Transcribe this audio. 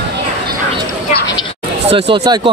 所以说在逛。